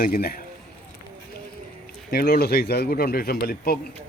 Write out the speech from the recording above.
നിൽക്കുന്നത് നീളമുള്ള സൈസ് അത് കൂട്ടുണ്ട് ഇഷ്ടം പോലെ. ഇപ്പം.